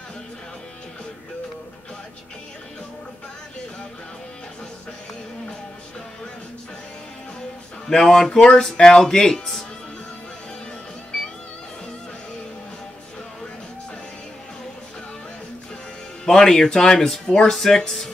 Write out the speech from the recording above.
Now on course, Al Gates. Bonnie, your time is 4:06.